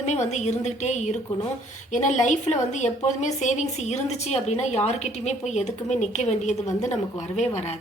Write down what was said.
வந்து இருந்துகிட்டே இருக்கணும். ஏன்னா லைஃப்பில் வந்து எப்போதுமே சேவிங்ஸ் இருந்துச்சு அப்படின்னா யாருக்கிட்டையுமே போய் எதுக்குமே நிற்க வேண்டியது வந்து நமக்கு வரவே வராது.